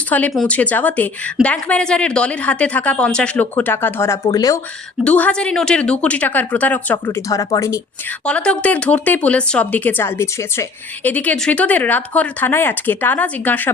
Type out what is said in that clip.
স্থলে পৌঁছে যাওয়াতে ব্যাংক ম্যানেজারের দলের হাতে থাকা 50 লক্ষ টাকা ধরা পড়লেও 2000 নোটের 2 কোটি টাকার প্রতারক চক্রটি ধরা পড়েনি। পলাতকদের ধরতে পুলিশ সবদিকে জাল বিছিয়েছে। এদিকে ধৃতদের রাতভর থানায় আটকে টানা জিজ্ঞাসা।